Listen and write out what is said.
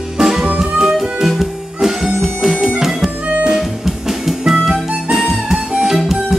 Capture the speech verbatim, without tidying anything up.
(no speech)